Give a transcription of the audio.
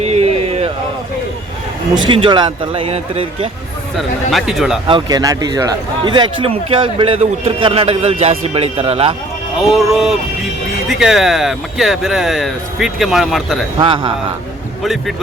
ಈ ಮುಸ್ಕಿನ ಜೋಳ ಅಂತಲ್ಲ, ಏನಂತೀರ ಇದಕ್ಕೆ? ಸರ್, ನಾಟಿ ಜೋಳ. ಓಕೆ, ನಾಟಿ ಜೋಳ. ಇದು ಆ್ಯಕ್ಚುಲಿ ಮುಖ್ಯವಾಗಿ ಬೆಳೆಯೋದು ಉತ್ತರ ಕರ್ನಾಟಕದಲ್ಲಿ ಜಾಸ್ತಿ ಬೆಳೀತಾರಲ್ಲ. ಅವರು ಇದಕ್ಕೆ ಮಕ್ಕೆ ಬೇರೆ ಫೀಟ್ಗೆ ಮಾಡ್ತಾರೆ. ಹಾಂ ಹಾಂ ಹಾಂ ಕೋಳಿ ಫೀಟ್.